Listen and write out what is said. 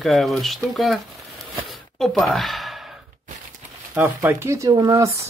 Такая вот штука. Опа! А в пакете у нас...